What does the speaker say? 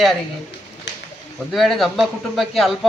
ಯಾರಿಗೆ? ಒಂದು ವೇಳೆ ನಮ್ಮ ಕುಟುಂಬಕ್ಕೆ ಅಲ್ಪ.